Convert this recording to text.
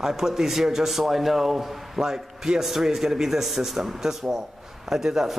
I put these here just so I know, like, PS3 is going to be this system, this wall. I did that for